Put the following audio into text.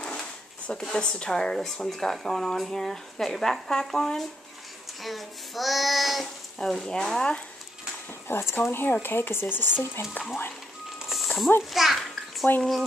Let's look at this attire this one's got going on here. You got your backpack on? And foot. Oh, yeah? Let's go in here, okay? Because this is sleeping. Come on. Come on. Boing.